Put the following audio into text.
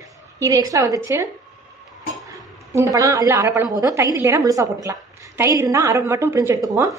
இது எக்ஸ்ட்ரா வந்துச்சு. இந்த பழம் அதில் அரை பழம் போதும். தயிர் இல்லைன்னா முழுசாக போட்டுக்கலாம். தயிர் இருந்தால் அரை மட்டும் பிரிஞ்சு எடுத்துக்குவோம்.